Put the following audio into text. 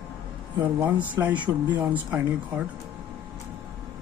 Your one slice should be on spinal cord.